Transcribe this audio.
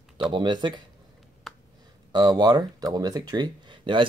Double mythic. Water, double mythic tree. Now, as